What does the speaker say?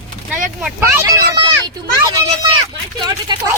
ನಾವ್ ಮೊಟ್ಟೆ ಎಲ್ಲ ನೋಡ್ತೀವಿ, ತುಂಬಾ ಚೆನ್ನಾಗಿರುತ್ತೆ. ತೋಟಕ್ಕೆ.